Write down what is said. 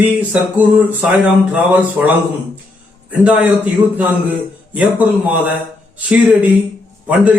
Sri Sadhguru Sairam travels வழங்கும் 2024 April மாத ஷீரடி பண்டரி.